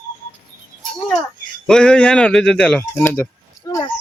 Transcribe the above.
ওই ওই হ্যাঁ, দিলো এনে দাও।